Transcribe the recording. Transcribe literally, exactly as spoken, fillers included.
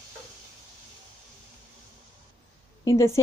இந்த.